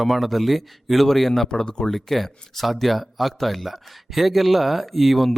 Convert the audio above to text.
ಪ್ರಮಾಣದಲ್ಲಿ ಇಳುವರಿಯನ್ನು ಪಡೆದುಕೊಳ್ಳಿಕ್ಕೆ ಸಾಧ್ಯ ಆಗ್ತಾ ಇಲ್ಲ. ಹೇಗೆಲ್ಲ ಈ ಒಂದು